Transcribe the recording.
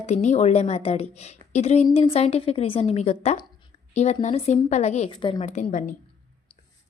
ತಿನ್ನಿ, ಒಳ್ಳೆ ಮಾತಾಡಿ. ಇದ್ರ ಹಿಂದಿನ ಸೈಂಟಿಫಿಕ್ ರೀಸನ್ ನಿಮಗೆ ಗೊತ್ತಾ? ಇವತ್ತು ನಾನು ಸಿಂಪಲಾಗಿ ಎಕ್ಸ್ಪ್ಲೈನ್ ಮಾಡ್ತೀನಿ, ಬನ್ನಿ.